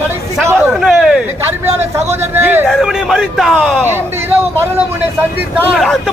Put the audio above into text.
சகோதரனே, எனக்கு அருமையான சகோதரனே, இன்றிரவு நீ மரித்தாய். இன்று இரவு மரணம் உன்னை சந்தித்தால். உன்.